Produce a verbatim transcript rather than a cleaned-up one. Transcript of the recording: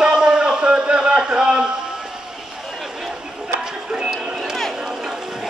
Daar mooi als derde achteraan.